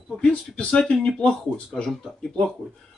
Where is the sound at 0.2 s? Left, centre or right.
Left.